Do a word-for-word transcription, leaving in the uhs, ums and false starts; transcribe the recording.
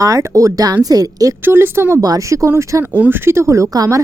Art ও ডান্সের একচল্লিশতম বার্ষিক অনুষ্ঠান অনুষ্ঠিত হল কামার।